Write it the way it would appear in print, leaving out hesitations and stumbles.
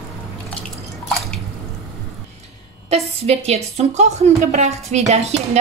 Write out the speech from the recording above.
Das wird jetzt zum Kochen gebracht, wieder hier in der